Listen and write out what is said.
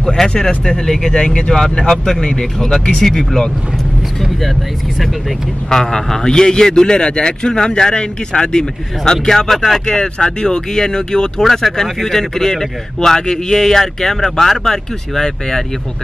को ऐसे रास्ते से लेके जाएंगे जो आपने अब तक नहीं देखा होगा किसी भी ब्लॉग में। इसको भी जाता है, इसकी शक्ल देखिए। हाँ, ये दूल्हे राजा, एक्चुअल में हम जा रहे हैं इनकी शादी में। अब क्या पता कि शादी होगी या नहीं होगी, वो थोड़ा सा कंफ्यूजन क्रिएट है। वो आगे ये यार कैमरा बार बार क्यों सिवाय पे यार ये फोकस।